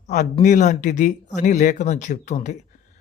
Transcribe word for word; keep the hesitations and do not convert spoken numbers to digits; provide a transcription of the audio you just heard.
అగ్ని లాంటిది అని లేఖనం చెప్తుంది.